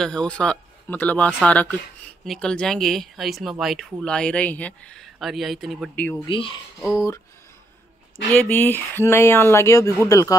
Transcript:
है वो मतलब आसारक निकल जाएंगे। और इसमें वाइट फूल आए रहे हैं और यह इतनी बड़ी होगी। और ये भी नए आन लगे, वो भी गुडल का।